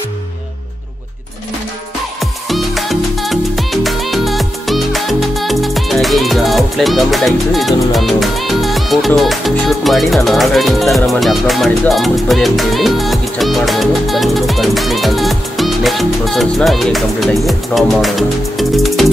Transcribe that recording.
ಯಾರಾದರೂ ಗೊತ್ತಿದ್ದರೆ. ಹಾಗೆ ಈಗ ಔಟ್ಲೈನ್ ಕಂಪ್ಲೀಟ್ ಆಗಿದ್ದು, ಇದನ್ನು ನಾನು ಫೋಟೋ ಶೂಟ್ ಮಾಡಿ ನಾನು ಆಲ್ರೆಡಿ ಇನ್ಸ್ಟಾಗ್ರಾಮಲ್ಲಿ ಅಪ್ಲೋಡ್ ಮಾಡಿದ್ದು ಅಮೃತ್ ಬದಿ ಅಂತೇಳಿ, ಹೋಗಿ ಚೆಕ್ ಮಾಡ್ಬೋದು. ಬನ್ನಿ, ಇನ್ನು ಕಂಪ್ಲೀಟಾಗಿ ನೆಕ್ಸ್ಟ್ ಪ್ರೊಸೆಸ್ನ ಹಂಗೆ ಕಂಪ್ಲೀಟಾಗಿ ಡ್ರಾ ಮಾಡೋಣ.